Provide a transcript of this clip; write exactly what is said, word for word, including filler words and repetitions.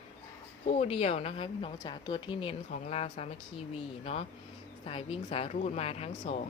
คู่เดียวนะคะ พี่น้องจ๋าตัวที่เน้นของลาวสามัคคีวีเนาะ สายวิ่งสายรูดมาทั้งสอง